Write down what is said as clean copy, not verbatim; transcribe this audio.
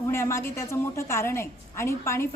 होण्यामागे त्याचं मोठं कारण आहे आणि पाणी.